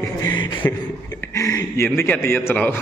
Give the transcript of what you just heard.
ఎందుకు అట్ట చేస్తున్నావు?